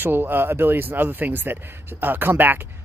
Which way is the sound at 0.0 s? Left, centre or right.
Right.